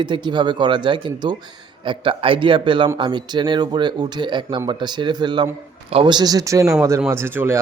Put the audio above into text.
কিভাবে করা যায়, কিন্তু একটা আইডিয়া পেলাম। আমি ট্রেনের উপরে উঠে এক নাম্বারটা সেরে ফেললাম। অবশেষে ট্রেন আমাদের মাঝে চলে।